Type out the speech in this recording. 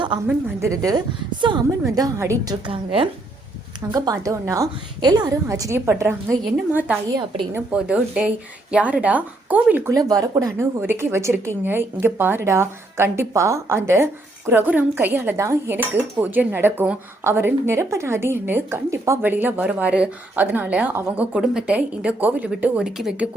அம்மன் வந்துடுது. ஸோ அம்மன் வந்து ஆடிட்டு இருக்காங்க. அங்கே பார்த்தோன்னா எல்லாரும் ஆச்சரியப்படுறாங்க. என்னம்மா தாயே அப்படின்னு போதும், டேய் யாருடா கோவிலுக்குள்ளே வரக்கூடாதுன்னு ஒதுக்கி வச்சிருக்கீங்க, இங்கே பாருடா, கண்டிப்பாக அந்த ரகுராம் கையால் தான் எனக்கு பூஜை நடக்கும், அவர் நிரபராதின்னு கண்டிப்பாக வெளியில் வருவார், அதனால அவங்க குடும்பத்தை இந்த கோவிலை விட்டு ஒதுக்கி வைக்க.